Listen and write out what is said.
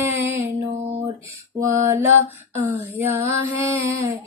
नूर वाला आया है।